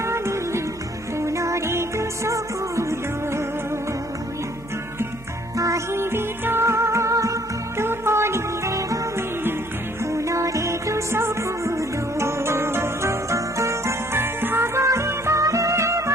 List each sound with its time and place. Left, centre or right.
0.0 s music: right
5.9 s music: right
7.7 s music: right
10.1 s music: right